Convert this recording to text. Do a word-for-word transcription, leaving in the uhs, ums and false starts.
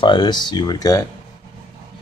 This, you would get.